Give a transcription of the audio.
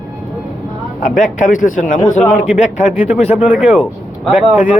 আর ব্যাখ্যা বিশ্লেষণ না, মুসলমান কি ব্যাখ্যা দিতে কইছে আপনারা কেউ? ব্যাখ্যা দিতে।